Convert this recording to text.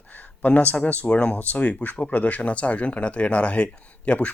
50व्या सुवर्ण महोत्सवी पुष्प प्रदर्शनाचं आयोजन करण्यात येणार आहे. या पुष्प.